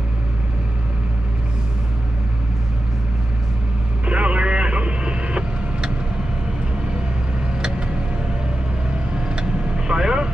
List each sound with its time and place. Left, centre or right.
4.0 s vehicle: right
9.1 s vehicle: right